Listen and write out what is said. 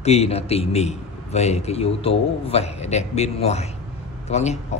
Kỳ là tỉ mỉ về cái yếu tố vẻ đẹp bên ngoài các bác nhé. Họ.